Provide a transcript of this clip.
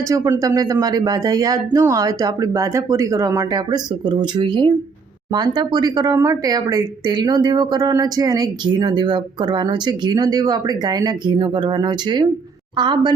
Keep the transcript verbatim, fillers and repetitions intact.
જો પણ તમને તમારી બાધા યાદ ન આવે તો આપણી બાધા પૂરી કરવા માટે આપણે શું કરવું જોઈએ? માનતા પૂરી કરવા માટે આપણે તેલનો દીવો કરવાનો છે અને ઘીનો દીવો કરવાનો છે. ઘીનો દીવો આપણે ગાયના ઘીનો કરવાનો છે. આ બંને.